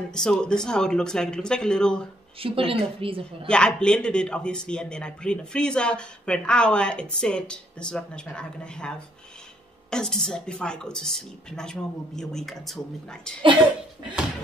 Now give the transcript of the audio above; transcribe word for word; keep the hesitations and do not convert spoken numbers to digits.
So this is how it looks like. It looks like a little... She put it in the freezer for an hour. Yeah, I blended it obviously, and then I put it in the freezer for an hour. It set. This is what Najma and I are gonna have as dessert before I go to sleep. Najma will be awake until midnight.